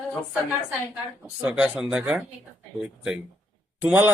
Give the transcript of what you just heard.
सकाळ सायंकाळ. सकाळ संध्याकाळ एक टाइम. तुम्हाला.